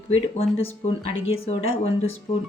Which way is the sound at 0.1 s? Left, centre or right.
Left.